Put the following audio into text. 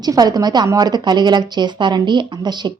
మంచి ఫలితం అయితే అమ్మవారితో కలిగేలాగా చేస్తారండి. అంత శక్తి.